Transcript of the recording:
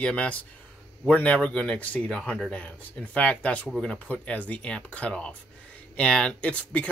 BMS, we're never going to exceed 100 amps. In fact, that's what we're going to put as the amp cutoff. And it's because